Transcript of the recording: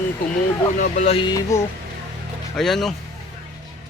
Tumubo na balahibo. Ayan oh.